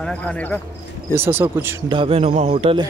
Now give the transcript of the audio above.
खाना खाने का। ऐसा सा कुछ ढाबे नुमा होटल है।